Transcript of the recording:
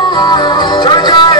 चढ़ जाए।